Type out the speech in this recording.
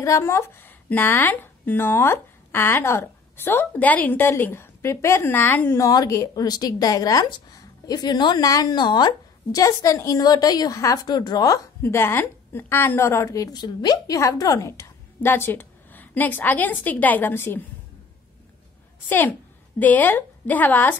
Of NAND, NOR and OR. So they are interlinked. Prepare NAND, NOR gate stick diagrams. If you know NAND, NOR, just an inverter you have to draw, then AND OR gate will be, you have drawn it. That's it. Next, again stick diagram, see. Same. There they have asked.